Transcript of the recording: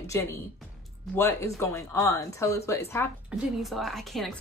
Jenny, what is going on? Tell us what is happening. Jenny, so I can't